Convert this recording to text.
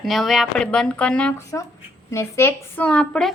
ને હવે આપણે બંધ કરી નાખશું ને શેકશું આપણે.